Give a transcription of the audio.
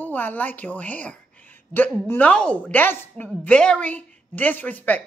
Oh, I like your hair. No, that's very disrespectful.